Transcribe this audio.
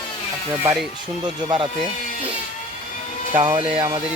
আপনার বাড়ির সৌন্দর্য বাড়াতে, তাহলে আমাদের।